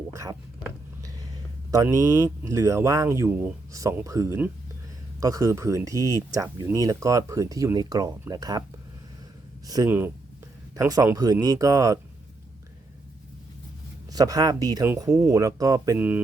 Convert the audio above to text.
ครับ ตอนนี้เหลือว่างอยู่ 2 ผืน ก็คือผืนที่จับอยู่นี่แล้วก็ผืนที่อยู่ในกรอบนะครับ ซึ่ง ทั้งสองผืนนี่ก็ สภาพดีทั้งคู่แล้วก็เป็น